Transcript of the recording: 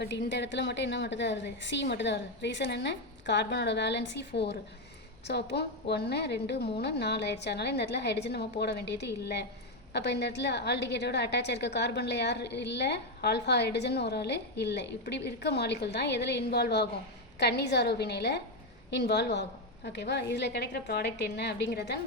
But இந்த இடத்துல மட்டும் என்ன மட்டும் தான் வருது? சி மட்டும் தான் வருது. ரீசன் என்ன? கார்பனோட வேலன்சி 4. ஸோ அப்போ 1 2 3 4 ஆயிடுச்சு. அதனால் இந்த இடத்துல ஹைட்ரஜன் நம்ம போட வேண்டியது இல்லை. அப்போ இந்த இடத்துல ஆல்டிஹைடோட அட்டாச் இருக்க கார்பனில் யார் இல்லை? ஆல்ஃபா ஹைட்ரஜன் ஒரு ஆள் இல்லை. இப்படி இருக்க மாலிகுல் தான் எதில் இன்வால்வ் ஆகும்? கன்னிசாரோ வினையில் இன்வால்வ் ஆகும். ஓகேவா? இதில் கிடைக்கிற ப்ராடக்ட் என்ன அப்படிங்கிறத.